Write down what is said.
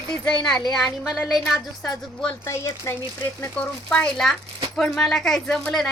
Design आले आणि मला लय नाजूक साजूक बोलता येत नाही. मी प्रयत्न करून पाहिला पण मला काही जमलं नाही.